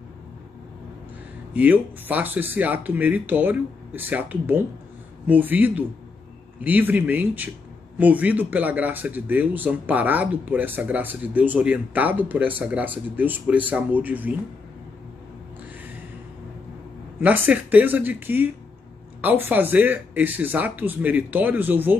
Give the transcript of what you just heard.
E eu faço esse ato meritório, esse ato bom, movido livremente, movido pela graça de Deus, amparado por essa graça de Deus, orientado por essa graça de Deus, por esse amor divino, na certeza de que, ao fazer esses atos meritórios, eu vou